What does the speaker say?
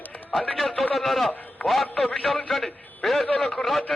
అందుకే సోదరులారా, వాస్తవ విషయాలు పేదోళ్లకు రాజ్యం.